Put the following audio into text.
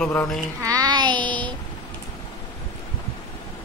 Brownie. Hi.